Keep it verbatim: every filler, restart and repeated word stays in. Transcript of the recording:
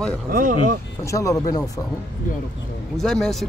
آه آه فان شاء الله ربنا يوفقهم يا رب. وزي ما ياسر.